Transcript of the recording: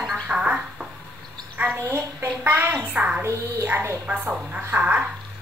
นะคะ อันนี้เป็นแป้งสาลีอเนกประสงค์นะคะ